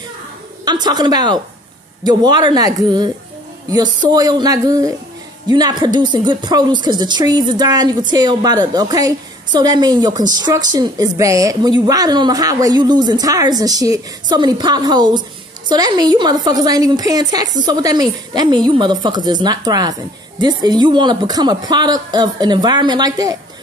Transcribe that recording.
I'm talking about your water not good, your soil not good, you're not producing good produce because the trees are dying. You can tell by the, okay? So that means your construction is bad. When you riding on the highway, you losing tires and shit. So many potholes. So that means you motherfuckers ain't even paying taxes. So what that mean? That mean you motherfuckers is not thriving. This, and you want to become a product of an environment like that?